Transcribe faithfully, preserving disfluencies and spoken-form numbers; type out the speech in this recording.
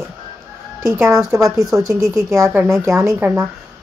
ठीक है ना। उसके बाद फिर सोचेंगे कि क्या करना है क्या नहीं करना।